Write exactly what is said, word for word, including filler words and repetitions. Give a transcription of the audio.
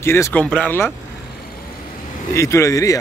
¿Quieres comprarla? Y tú le dirías.